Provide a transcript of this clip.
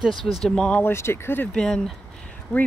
This was demolished. It could have been